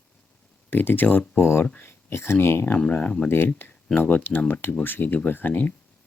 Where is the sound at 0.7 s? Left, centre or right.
Left.